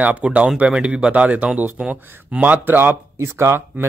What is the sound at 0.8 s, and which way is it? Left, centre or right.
Speech, right.